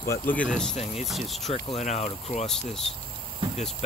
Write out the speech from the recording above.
But look at this thing. It's just trickling out across this.